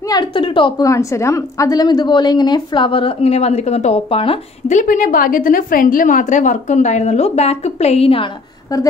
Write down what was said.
ഇനി അടുത്തൊരു ടോപ്പ് കാണിച്ചു തരാം. അതിലും ഇതുപോലെ ഇങ്ങനെ ഫ്ലവർ ഇങ്ങനെ വന്നിരിക്കുന്ന ടോപ്പാണ്. ഇതിൽ പിന്നെ ഭാഗ്യത്തിന് ഫ്രണ്ടിൽ മാത്രമേ വർക്ക് ഉണ്ടായിരുന്നുള്ളൂ, ബാക്ക് പ്ലെയിൻ ആണ്. വെറുതെ.